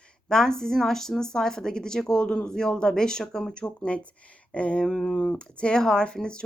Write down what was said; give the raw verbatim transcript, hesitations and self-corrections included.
Ben sizin açtığınız sayfada gidecek olduğunuz yolda beş rakamı çok net. T harfiniz çok